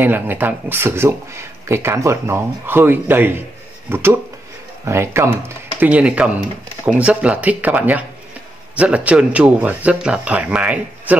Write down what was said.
Nên là người ta cũng sử dụng cái cán vợt nó hơi đầy một chút. Đấy, cầm, tuy nhiên thì cầm cũng rất là thích các bạn nhé, rất là trơn tru và rất là thoải mái, rất.